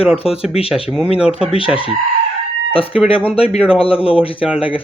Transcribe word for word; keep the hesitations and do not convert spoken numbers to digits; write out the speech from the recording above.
অর্থ হচ্ছে বিশ্বাসী, মুমিন অর্থ বিশ্বাসী। তো আজকে ভিডিও পর্যন্তই। ভিডিওটা ভালো লাগলে অবশ্যই চ্যানেলটাকে।